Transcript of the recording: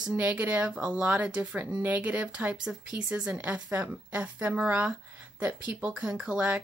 Negative, a lot of different negative types of pieces and ephemera that people can collect.